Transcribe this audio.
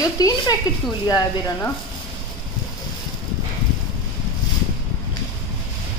यो तीन पैकेट क्यों लिया है बेरा ना?